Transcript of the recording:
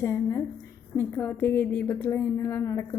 Channel. இன்னைக்கு கார்த்திகை தீபத்தில் என்னெல்லாம் நடக்கும்.